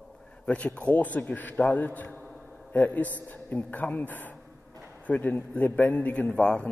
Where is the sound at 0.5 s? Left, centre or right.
Centre.